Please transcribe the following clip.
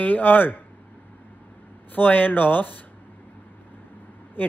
Oh, before I end off,